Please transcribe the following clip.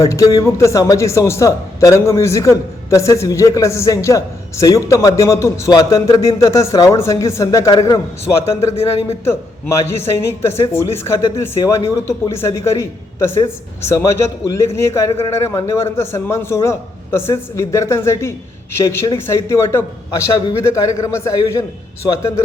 भटके विमुक्त सामाजिक संस्था तरंग म्युझिकल तसेच विजय क्लासेस यांच्या संयुक्त माध्यमातून स्वातंत्र्य दिन तथा श्रावण संगीत संध्या कार्यक्रम. स्वातंत्र्य दिनानिमित्त माजी सैनिक तसेच पोलीस खात्यातील सेवानिवृत्त पोलीस अधिकारी तसेच समाजात उल्लेखनीय कार्य करणाऱ्या मान्यवरांचा सन्मान सोहळा तसेच विद्यार्थ्यांसाठी शैक्षणिक साहित्य वाटप अशा विविध कार्यक्रमाचे आयोजन स्वातंत्र्य.